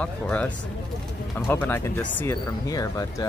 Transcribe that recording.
For us. I'm hoping I can just see it from here, but